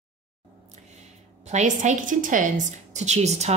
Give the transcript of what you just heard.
Players take it in turns to choose a target.